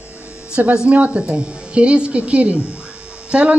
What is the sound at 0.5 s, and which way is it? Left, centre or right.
A woman's voice, right.